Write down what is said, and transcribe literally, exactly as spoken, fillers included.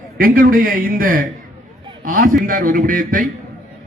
எங்களுடைய இந்த ஆசிரியர் ஒரு விடயத்தை.